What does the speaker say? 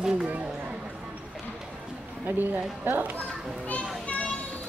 ありがとう。